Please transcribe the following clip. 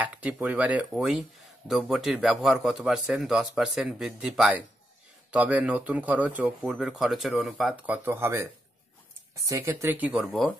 একটি পরিবারে ওই দ্রব্যটির ব্যবহার কত পার্সেন্ট? 10% বৃদ্ধি পায়, তবে নতুন খরচ ও পূর্বের খরচের অনুপাত কত হবে? সেক্ষেত্রে কি করব?